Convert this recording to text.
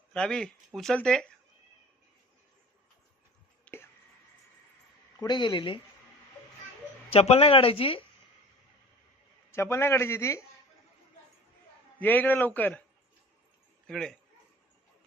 रावी, उचलते. कुठे गेलेली? चप्पल नाही काढायची, चप्पल नाही काढायची ती. ये इकडे लवकर, इकडे.